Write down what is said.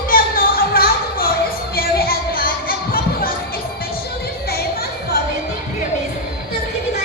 Well known around the world is very advanced and populous, especially famous for building pyramids. The